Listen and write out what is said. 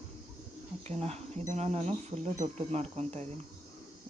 ಓಕೆನಾ? ಇದನ್ನು ನಾನು ಫುಲ್ಲು ದೊಡ್ಡದು ಮಾಡ್ಕೊತಾ ಇದ್ದೀನಿ.